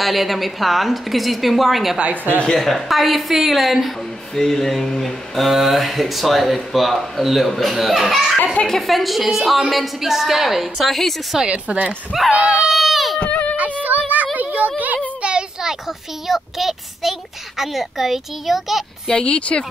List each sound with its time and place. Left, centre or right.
0.0 s a woman's voice: centre
2.4 s a woman's voice: centre
11.4 s a woman's voice: right
12.7 s run: centre
13.2 s a sound: left
14.1 s a sound: right
15.2 s a sound: right
16.3 s a child's voice: centre
19.0 s speech: left